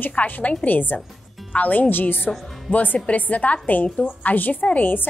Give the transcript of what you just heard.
De caixa da empresa. Além disso, você precisa estar atento às diferenças.